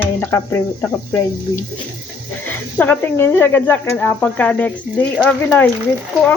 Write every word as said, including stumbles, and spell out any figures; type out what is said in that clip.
Ay, naka-private. Naka-private. Nakatingin siya agad sa akin. Ah, pagka next day, ah, pinrivate ko. Ah.